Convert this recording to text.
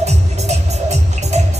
(no speech)